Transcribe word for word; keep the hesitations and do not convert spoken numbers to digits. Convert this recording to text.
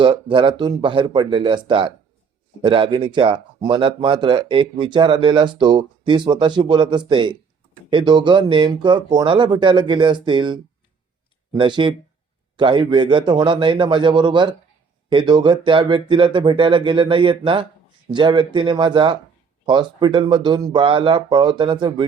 घरातून बाहेर पडलेले असतात. रागिणीच्या मनात मात्र एक विचार आलेला असतो. ती स्वतःशी बोलत असते, हे दोघं नेमकं कोणाला भेटायला गेले असतील? नशीब काही वेगळं तर होणार नाही ना माझ्याबरोबर? हे दोघं त्या व्यक्तीला तर भेटायला गेले नाहीयेत ना, ज्या व्यक्तीने माझा हॉस्पिटलमधून बाळाला पळवतानाचा?